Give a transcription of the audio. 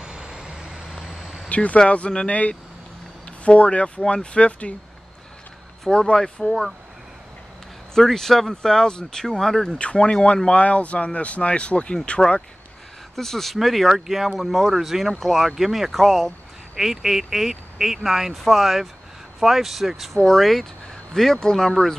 2008 Ford F-150 4x4, 37,221 miles on this nice looking truck. This is Smitty, Art Gamblin Motors, Enumclaw. Give me a call, 888-895-5648. Vehicle number is